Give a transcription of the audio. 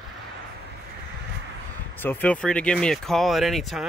So feel free to give me a call at any time.